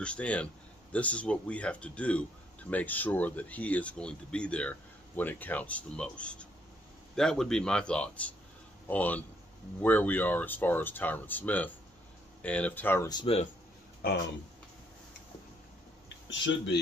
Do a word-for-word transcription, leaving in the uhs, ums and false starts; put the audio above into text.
Understand this is what we have to do to make sure that he is going to be there when it counts the most. That would be my thoughts on where we are as far as Tyron Smith, and if Tyron Smith um, should be.